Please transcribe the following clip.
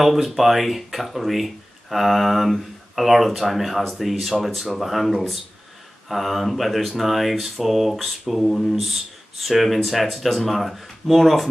Always buy cutlery. A lot of the time it has the solid silver handles. Whether it's knives, forks, spoons, serving sets, it doesn't matter. More often